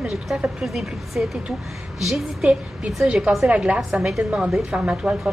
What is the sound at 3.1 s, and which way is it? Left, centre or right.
Speech, centre.